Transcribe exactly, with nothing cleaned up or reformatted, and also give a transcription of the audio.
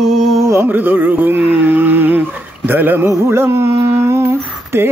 അമൃതൊഴുകും ദലമുകുളം.